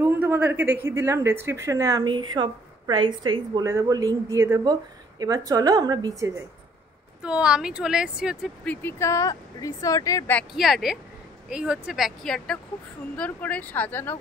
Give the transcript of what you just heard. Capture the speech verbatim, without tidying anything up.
Room তোমাদেরকে দেখিয়ে দিলাম, ডেসক্রিপশনে আমি সব প্রাইস টাইস বলে দেবো, লিঙ্ক দিয়ে দেবো। এবার চলো আমরা বিচে যাই। তো আমি চলে এসেছি হচ্ছে প্রীতিকা রিসর্টের ব্যাকয়ার্ডে। এই হচ্ছে ব্যাকয়ার্ডটা, খুব সুন্দর করে সাজানো।